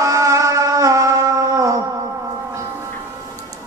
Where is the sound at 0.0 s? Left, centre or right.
Right.